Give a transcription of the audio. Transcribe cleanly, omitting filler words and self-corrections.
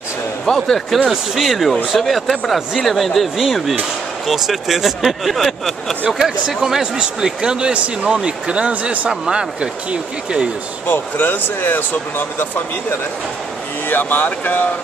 Walter Kranz, filho, você veio até Brasília vender vinho, bicho? Com certeza. Eu quero que você comece me explicando esse nome Kranz e essa marca aqui, o que que é isso? Bom, Kranz é o sobrenome da família, né? E a marca